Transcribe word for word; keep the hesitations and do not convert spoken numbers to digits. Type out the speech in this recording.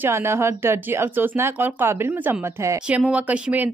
जाना हर दर्जे अफसोसनाक और काबिल मजम्मत है। जम्मू व कश्मीर।